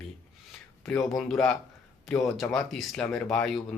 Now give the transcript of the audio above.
প্রিয় বন্ধুরা, প্রিয় জামাত ইসলামের ভাই ও।